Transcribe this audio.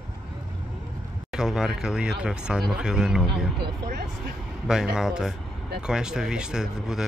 Aquele barco ali atravessado no Rio Danúbio. Bem, malta, com esta vista de Budapeste.